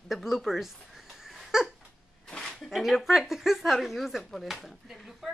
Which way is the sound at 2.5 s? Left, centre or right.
Centre.